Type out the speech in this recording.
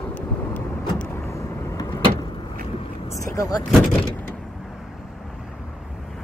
Let's take a look.